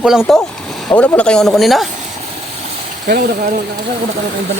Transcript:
Pa lang to. Ah, wala pala kayong ano kanina. Kailan ko naka ano.